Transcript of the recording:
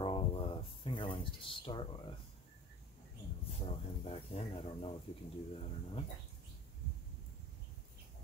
All fingerlings to start with. I'll throw him back in. I don't know if you can do that or not.